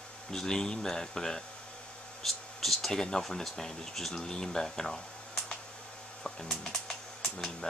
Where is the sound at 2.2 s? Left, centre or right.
Centre.